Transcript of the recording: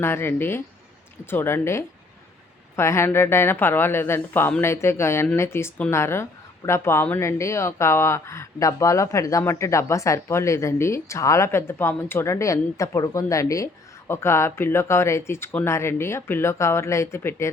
ఉన్నారండి. చూడండి, 500 అయినా పర్వాలేదండి. పామునైతే వెంటనే తీసుకున్నారు. ఇప్పుడు ఆ పామునండి ఒక డబ్బాలో పెడదామంటే డబ్బా సరిపోలేదండి. చాలా పెద్ద పాముని చూడండి ఎంత పొడుగుందండి. ఒక పిల్లో కవర్ అయితే ఇచ్చుకున్నారండి. ఆ పిల్లో కవర్లో అయితే పెట్టారు.